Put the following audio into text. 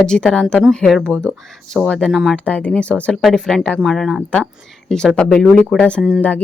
ಬಜ್ಜಿ ಥರ ಅಂತಲೂ ಹೇಳ್ಬೋದು. ಸೊ ಅದನ್ನು ಮಾಡ್ತಾ ಇದ್ದೀನಿ. ಸೊ ಸ್ವಲ್ಪ ಡಿಫ್ರೆಂಟಾಗಿ ಮಾಡೋಣ ಅಂತ. ಇಲ್ಲಿ ಸ್ವಲ್ಪ ಬೆಳ್ಳುಳ್ಳಿ ಕೂಡ ಸಣ್ಣದಾಗಿ.